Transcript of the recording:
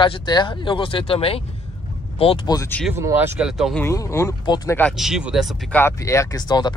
De terra, eu gostei também. Ponto positivo, não acho que ela é tão ruim. O único ponto negativo dessa picape é a questão da